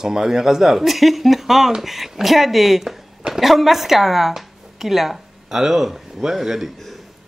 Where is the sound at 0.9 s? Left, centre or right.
Centre.